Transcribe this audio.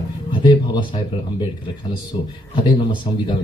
ಅದೇ ಬಾಬಾ ಸಾಹೇಬ್ ಅಂಬೇಡ್ಕರ್ ಕನಸು, ಅದೇ ನಮ್ಮ ಸಂವಿಧಾನ.